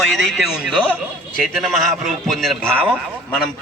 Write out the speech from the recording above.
ఏదైతే ఉందో చైతన్య మహాప్రభు పొందిన భావం మనం.